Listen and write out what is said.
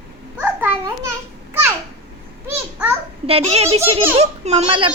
Daddy ABCD book, mama.